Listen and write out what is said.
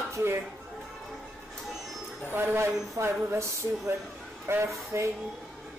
You. Why do I even fight with a super earth thing?